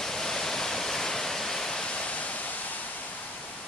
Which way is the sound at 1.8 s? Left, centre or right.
Left.